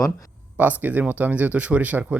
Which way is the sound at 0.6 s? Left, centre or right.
Right.